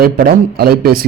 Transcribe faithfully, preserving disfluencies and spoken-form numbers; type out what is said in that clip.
புகைப்படம், அலைபேசி.